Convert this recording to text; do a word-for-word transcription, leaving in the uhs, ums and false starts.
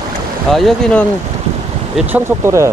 아, 여기는 이 청석도래.